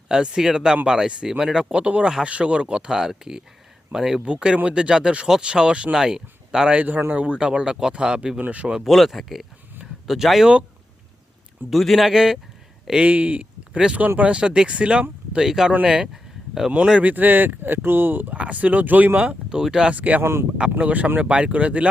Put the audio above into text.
সিগারেটের দাম বাড়াইছি। মানে এটা কত বড় হাস্যকর কথা আর কি। মানে বুকের মধ্যে যাদের সৎ সাহস নাই তারা এই ধরনের উল্টাপাল্টা কথা বিভিন্ন সময় বলে থাকে। তো যাই হোক, 2 দিন আগে এই প্রেস কনফারেন্সটা দেখছিলাম, তো এই কারণে মনের ভিতরে একটু আসছিল জৈমা, তো ওইটা আজকে এখন আপনাদের সামনে বাইর করে দিলাম।